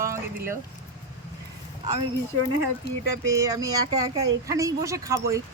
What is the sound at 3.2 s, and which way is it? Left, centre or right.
Speech, centre.